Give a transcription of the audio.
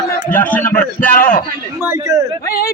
Jersey number 13।